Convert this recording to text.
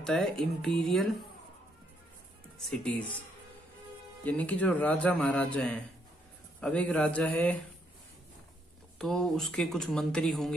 है imperial cities, यानी कि जो राजा महाराजा हैं। अब एक राजा है तो उसके कुछ मंत्री होंगे।